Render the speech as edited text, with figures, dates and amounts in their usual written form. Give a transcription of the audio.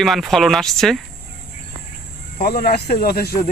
পরিমাণ ফলন আসছে? ফলন আসছে যথেষ্ট।